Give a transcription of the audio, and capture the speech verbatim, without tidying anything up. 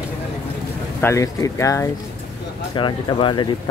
Petaling Street, guys. Sekarang kita berada di.